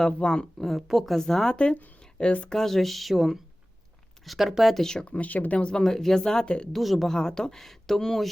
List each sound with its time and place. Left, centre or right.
0.2 s speech: left
0.6 s speech: centre
1.3 s speech: centre
1.5 s speech: left
2.5 s speech: centre
3.2 s speech: centre
5.0 s speech: left
5.7 s speech: centre
6.4 s speech: left
6.7 s speech: centre
7.1 s speech: centre